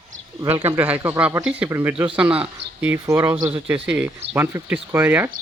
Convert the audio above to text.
Welcome to Haico Properties. ఇప్పుడు మీరు చూస్తున్న ఈ 4 హౌసెస్ వచ్చేసి 150 స్క్వేర్ యార్డ్.